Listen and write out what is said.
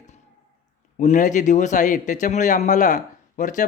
उन्हाळ्याचे दिवस आहेत, त्याच्यामुळे आम्हाला वरच्या.